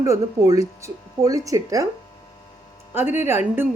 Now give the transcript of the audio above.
ഒന്ന് പൊളിച്ചു. പൊളിച്ചിട്ട് അതിന് രണ്ടും.